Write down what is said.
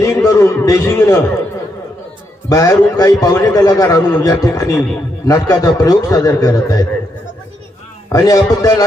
करून डेशिंगनं बाहेरून काही पाहुणे कलाकार आणून या ठिकाणी नाटकाचा प्रयोग सादर करत आहेत आणि आपण त्या.